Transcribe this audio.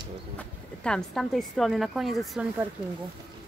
Tam, z tamtej strony, na koniec od strony parkingu.